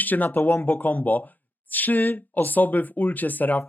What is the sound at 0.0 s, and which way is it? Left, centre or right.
Speech, left.